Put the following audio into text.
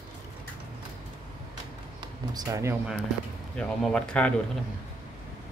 สายนี่เอามานะครับ เดี๋ยวเอามาวัดค่าดูเท่าไหร่